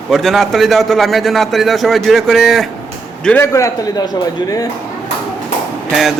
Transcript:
ওর জন্য হাততালি দাও তো, লামিয়ার জন্য হাততালি দাও সবাই, জোরে করে, জোরে করে হাততালি দাও সবাই, জোরে। হ্যাঁ।